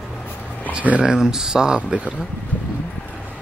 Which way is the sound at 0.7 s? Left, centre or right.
Right.